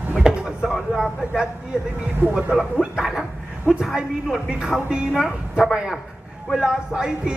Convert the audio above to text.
มาอยู่กับสอนรามก็ยัดเยียดให้มีผัวตลอดอุ้ยตายแล้วผู้ชายมีหนวดมีเขาดีนะ ทำไมอ่ะ เวลาไซส์ที